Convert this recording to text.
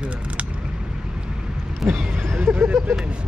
अभी थोड़ी देर पहले।